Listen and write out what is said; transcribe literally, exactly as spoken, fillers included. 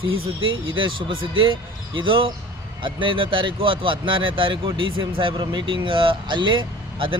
ಸಿಹಿ ಸುದ್ದಿ, ಇದೇ ಶುಭ ಸುದ್ದಿ. ಇದು ಹದಿನೈದನೇ ತಾರೀಕು ಅಥವಾ ಹದಿನಾರನೇ ತಾರೀಕು D C M ಸಾಹೇಬರ ಮೀಟಿಂಗ್ ಅಲ್ಲಿ ಅದನ್ನು.